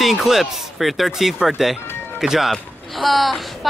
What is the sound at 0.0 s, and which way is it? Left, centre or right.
Speech, centre.